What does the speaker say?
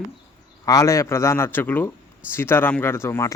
ఆలయ ప్రధాన అర్చకులు సీతారాం గారితో.